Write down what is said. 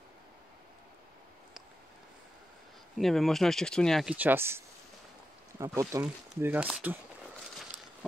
Neviem, možno ešte chcú nejaký čas a potom vyrastú.